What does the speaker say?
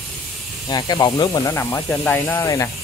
Nha, cái bồn nước mình nó nằm ở trên đây, nó đây nè.